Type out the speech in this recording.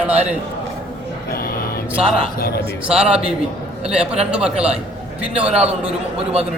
ആര്? സാറാ ബീബി അല്ലേ? അപ്പൊ രണ്ട് മക്കളായി. പിന്നെ ഒരാളുണ്ട്, ഒരു മകനുണ്ട്.